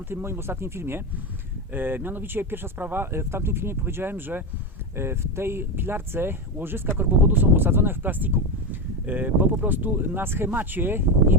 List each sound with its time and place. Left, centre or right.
0.1 s speech: right